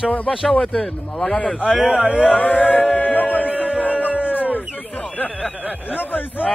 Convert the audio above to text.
Va xaweteni ma va nga ta. Aye, aye, aye.